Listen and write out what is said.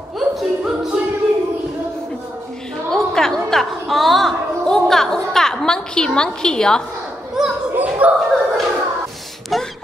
Monkey, monkey. อุกะอุกะอ๋ออุกะอุกะ monkey monkey เหรอ?